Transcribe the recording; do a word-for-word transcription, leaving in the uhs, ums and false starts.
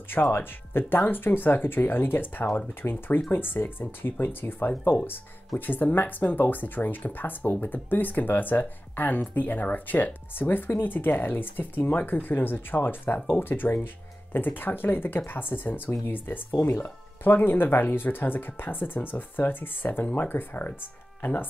Charge. The downstream circuitry only gets powered between three point six and two point two five volts, which is the maximum voltage range compatible with the boost converter and the N R F chip. So if we need to get at least fifty microcoulombs of charge for that voltage range, then to calculate the capacitance we use this formula. Plugging in the values returns a capacitance of thirty-seven microfarads, and that's